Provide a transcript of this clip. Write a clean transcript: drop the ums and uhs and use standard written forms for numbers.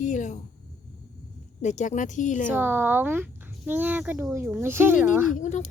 แล้ว ได้จักนาทีแล้ว สองไม่น่าก็ดูอยู่ไม่ใช่เหรอ นี่นี่นี่อุ๊ยน้อง